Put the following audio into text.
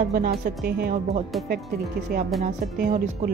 बना सकते हैं और बहुत परफेक्ट तरीके से आप बना सकते हैं और इसको।